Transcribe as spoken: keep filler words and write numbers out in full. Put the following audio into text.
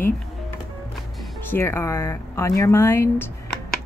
Here are On Your Mind,